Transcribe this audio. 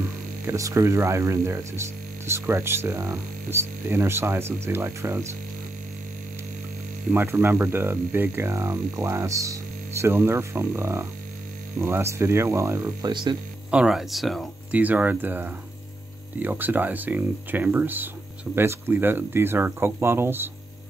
Get a screwdriver in there to scratch the inner sides of the electrodes. You might remember the big glass cylinder from the last video while I replaced it. Alright, so these are the oxidizing chambers. So basically these are Coke bottles.